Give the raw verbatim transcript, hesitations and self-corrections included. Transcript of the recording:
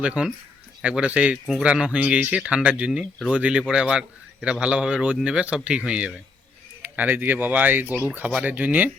দেখুন, একবারে সেই কুঁকড়ানো হয়ে গিয়েছে ঠান্ডার জন্যে। রোদ দিলে পরে আবার এটা ভালোভাবে রোদ নেবে, সব ঠিক হয়ে যাবে। আর এইদিকে বাবা এই গরুর খাবারের জন্যে।